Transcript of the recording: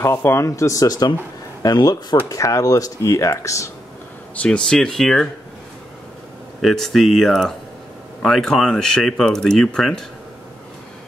Hop on to the system and look for Catalyst EX. So you can see it here. It's the icon in the shape of the uPrint.